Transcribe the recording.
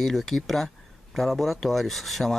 Aqui para laboratórios, chamado.